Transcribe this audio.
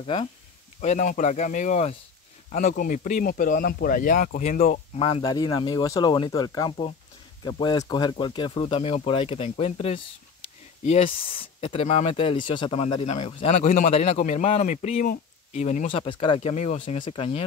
Acá. Hoy andamos por acá, amigos. Ando con mis primos, pero andan por allá cogiendo mandarina, amigos. Eso es lo bonito del campo, que puedes coger cualquier fruta, amigo, por ahí que te encuentres. Y es extremadamente deliciosa esta mandarina, amigos. Andan cogiendo mandarina con mi hermano, mi primo. Y venimos a pescar aquí, amigos, en ese cañero.